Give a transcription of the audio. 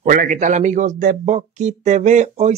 Hola, ¿qué tal amigos de Boki TV? Hoy